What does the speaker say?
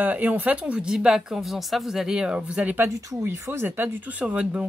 Et en fait, on vous dit qu'en faisant ça, vous allez pas du tout où il faut, vous n'êtes pas du tout sur votre bon